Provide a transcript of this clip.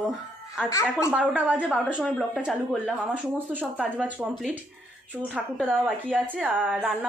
আজ এখন 12টা বাজে, 12টার সময় ব্লগটা চালু করলাম। আমার সমস্ত সব কাজবাজ কমপ্লিট, শুধু ঠাকুরটা দেওয়া বাকি আছে আর রান্না।